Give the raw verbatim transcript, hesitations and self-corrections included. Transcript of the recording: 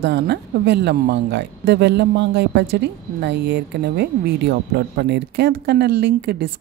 வெல்லம் மாங்காய். இந்த வெல்லம் மாங்காய் பச்சடி நான் ஏற்கனவே வீடியோ அப்லோட் பண்ணியிருக்கேன். அதுக்கான லிங்க் டிஸ்கிரிப்ஷன்.